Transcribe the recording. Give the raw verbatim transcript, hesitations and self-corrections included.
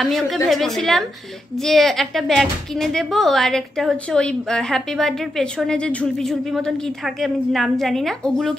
আমি ওকে ভেবেছিলাম যে একটা ব্যাগ কিনে দেবো, আর একটা হচ্ছে ওই হ্যাপি বার্থডের পেছনে যে ঝুলপি ঝুলপি মতন কি থাকে আমি নাম জানি না, ওগুলো।